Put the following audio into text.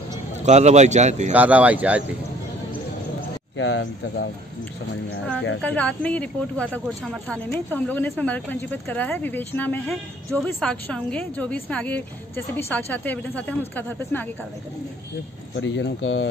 कार्रवाई चाहते हैं। कार्रवाई चाहते हैं। क्या अभी तक आप समझ में आया? क्या तो कल रात में ये रिपोर्ट हुआ था गोरछामा थाने में, तो हम लोगों ने इसमें मर्ग पंजीबद्ध करा है, विवेचना में है। जो भी साक्ष्य होंगे, जो भी इसमें आगे जैसे भी साक्ष्य आते हैं, एविडेंस आते हैं, हम उसके आधार पर इसमें आगे कार्रवाई करेंगे। परिजनों का।